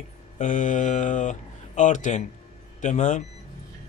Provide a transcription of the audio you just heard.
R10، تمام.